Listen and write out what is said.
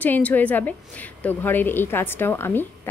Change হয়ে যাবে। তো ঘরের এই কাজটাও আমি।